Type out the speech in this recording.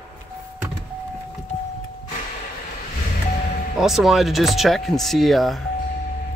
Also wanted to just check and see.